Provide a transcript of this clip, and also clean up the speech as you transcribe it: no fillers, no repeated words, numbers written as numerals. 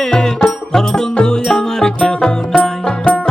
ধর বন্ধু আমার কেহ নাই।